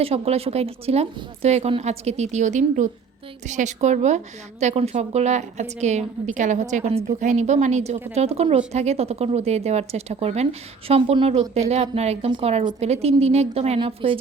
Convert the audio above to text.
সবগুলো শুকাই নিচ্ছিলাম। তো এখন আজকে তৃতীয় দিন রোদ শেষ করব। তো এখন সবগুলা আজকে বিকালে হচ্ছে এখন ঢুকাই নিব। মানে যতক্ষণ রোদ থাকে ততক্ষণ রোদে দেওয়ার চেষ্টা করবেন। সম্পূর্ণ রোদ পেলে আপনার একদম কড়া রোদ পেলে 3 দিনে একদম এনাফ হয়ে।